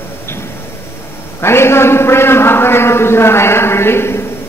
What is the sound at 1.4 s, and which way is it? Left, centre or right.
A man's voice, left.